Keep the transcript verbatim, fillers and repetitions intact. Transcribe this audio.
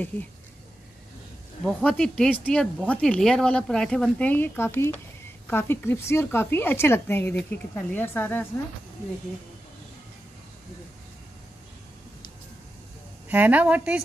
देखिए बहुत ही टेस्टी और बहुत ही लेयर वाला पराठे बनते हैं ये, काफ़ी काफ़ी क्रिस्पी और काफ़ी अच्छे लगते हैं। ये देखिए कितना लेयर्स आ रहा है इसमें, ये देखिए है ना बहुत टेस्टी।